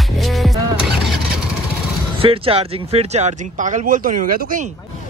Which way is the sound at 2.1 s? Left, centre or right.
Centre.